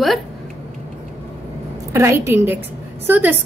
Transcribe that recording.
Right index. So the